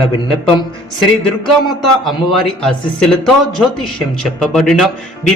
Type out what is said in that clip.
విన్నపం. శ్రీ దుర్గామాత అమ్మవారి ఆశీస్సులతో జ్యోతిష్యం చెప్పబడిన.